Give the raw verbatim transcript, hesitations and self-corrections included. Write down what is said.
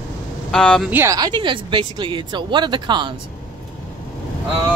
Um, yeah, I think that's basically it. So what are the cons? Uh,